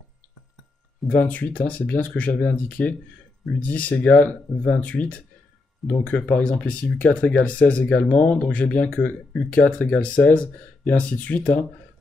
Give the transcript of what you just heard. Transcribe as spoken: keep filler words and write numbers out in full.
vingt-huit, hein, c'est bien ce que j'avais indiqué. U dix égale vingt-huit. Donc euh, par exemple ici U quatre égale seize également, donc j'ai bien que U quatre égale seize, et ainsi de suite, hein.